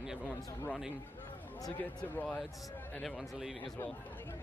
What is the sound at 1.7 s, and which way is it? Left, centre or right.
Speech, left.